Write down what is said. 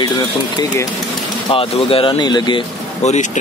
में पंखे के हाथ वगैरह नहीं लगे। और इस।